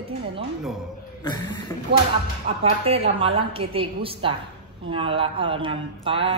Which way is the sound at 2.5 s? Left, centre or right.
Centre.